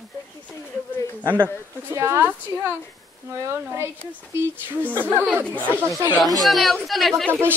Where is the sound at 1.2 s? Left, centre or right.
Right.